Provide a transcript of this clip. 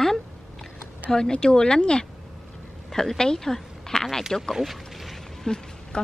Thôi nó chua lắm nha. Thử tí thôi, thả lại chỗ cũ. Con.